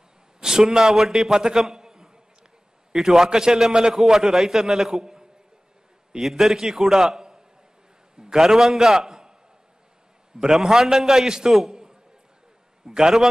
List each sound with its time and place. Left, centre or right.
0.4 s a man's voice: centre
10.4 s a man's voice: centre
11.5 s a sound: centre
12.8 s a man's voice: centre